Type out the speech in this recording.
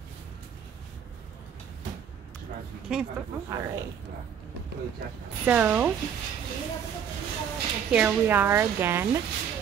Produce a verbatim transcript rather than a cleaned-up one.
Can't stop. All right. So here we are again.